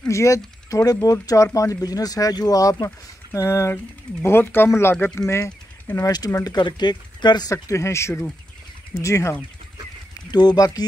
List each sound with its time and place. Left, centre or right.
0.1 s speech: left
6.0 s speech: left
6.4 s speech: left
7.5 s speech: left
10.3 s speech: left